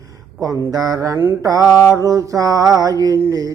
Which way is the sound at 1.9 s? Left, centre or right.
Right.